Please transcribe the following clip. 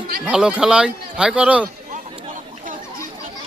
ভালো খেলায়। হাই করো।